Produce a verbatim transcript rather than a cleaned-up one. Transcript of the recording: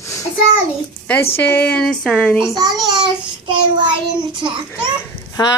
Asani. S J and Asani. Asani and S J riding the tractor. Huh?